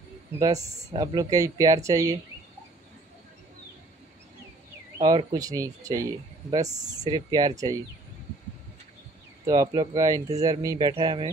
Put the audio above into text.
बस आप लोग का ही प्यार चाहिए और कुछ नहीं चाहिए, बस सिर्फ प्यार चाहिए। तो आप लोग का इंतज़ार में ही बैठा है मैं।